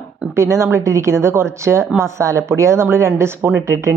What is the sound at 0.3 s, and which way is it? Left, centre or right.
Speech, right.